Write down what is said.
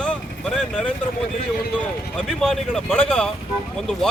ಬರೇ ನರೇಂದ್ರ ಮೋದಿ ಒಂದು ಅಭಿಮಾನಿಗಳ ಬಳಗ ಒಂದು.